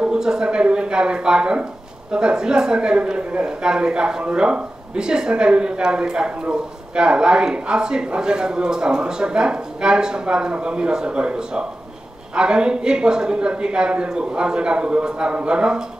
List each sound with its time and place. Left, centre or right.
0.0 s a man's voice: centre